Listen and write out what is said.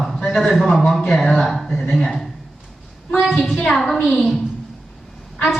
ฉันก็เดินเข้ามาพร้อมแกแล้วล่ะ จะเห็นได้ไง เมื่ออาทิตย์ที่แล้วก็มี อาทิ